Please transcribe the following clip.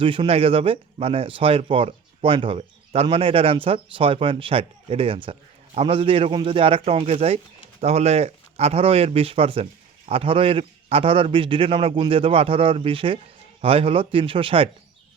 2 শূন্য এগিয়ে যাবে, মানে 6-এর পর পয়েন্ট হবে। তার মানে এটার অ্যান্সার 6.60, এটাই অ্যান্সার। আমরা যদি এরকম যদি আর একটা অঙ্কে যাই, তাহলে 18 এর 20%, 18 আর 20 ডিরেক্ট আমরা গুণ দিয়ে দেবো। 18 আর 20-এ হয় হলো 360।